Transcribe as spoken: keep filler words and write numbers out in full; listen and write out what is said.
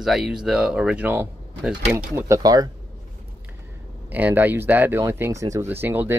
I used the original that came with the car, and I used that. The only thing, since it was a single D I N,